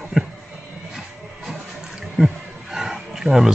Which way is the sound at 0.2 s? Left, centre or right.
Centre.